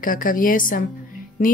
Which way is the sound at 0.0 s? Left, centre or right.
Left.